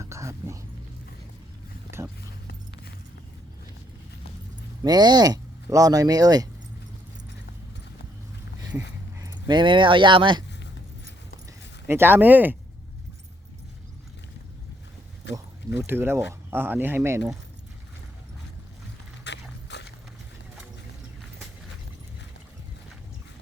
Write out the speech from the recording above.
ครับนี่ ครับ เมย์รอหน่อยเมย์เอ้ย เมย์เมย์เมย์เอายาไหม เมย์จ้าเมย์ โอ้หนูถือแล้วบ่อ๋ออันนี้ให้แม่หนู